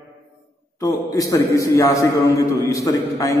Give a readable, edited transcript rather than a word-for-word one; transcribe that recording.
तो इस तरीके से यहाँ से करूंगे तो इस तरीके आएंगे।